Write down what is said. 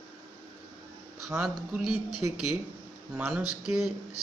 ফাঁদগুলি থেকে মানুষকে।